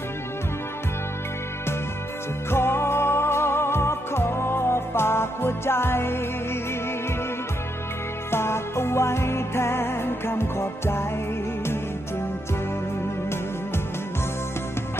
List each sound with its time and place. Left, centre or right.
2.5 s music: left
8.3 s music: left